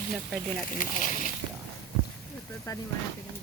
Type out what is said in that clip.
Na pwede natin makuha dito. Ito, taniman natin ng